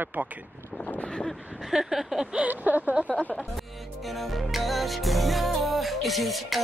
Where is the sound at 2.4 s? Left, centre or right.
Right.